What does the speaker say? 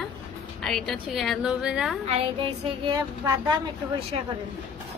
আর এটা হচ্ছে অ্যালোভেরা। আর এটা হচ্ছে গিয়ে বাদাম, একটু পরিষ্কার করেন।